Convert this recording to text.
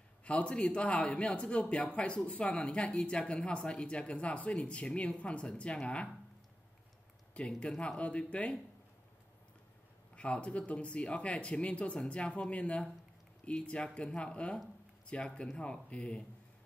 好，这里多少？有没有？这个比较快速算了。你看1加根号3，1加根号，所以你前面换成这样啊，减根号2，对不对？好，这个东西 OK，前面做成这样，后面呢，1加根号2加根号，哎。